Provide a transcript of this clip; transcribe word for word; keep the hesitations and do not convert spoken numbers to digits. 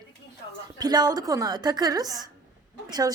Pil aldık ona. Takarız. Çalış.